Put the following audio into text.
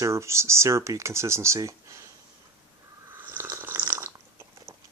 syrupy consistency.